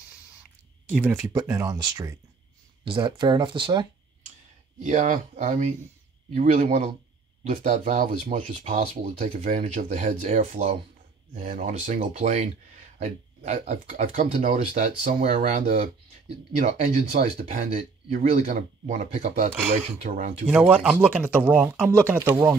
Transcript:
even if you're putting it on the street. Is that fair enough to say? Yeah, I mean, you really want to lift that valve as much as possible to take advantage of the head's airflow. And on a single plane, I've come to notice that somewhere around the, you know, engine size dependent, you're really going to want to pick up that duration to around 250s. You know what? I'm looking at the wrong.